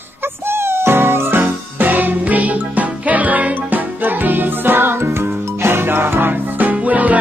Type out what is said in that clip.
A sneeze. Then we can learn the bee song, and our hearts will learn.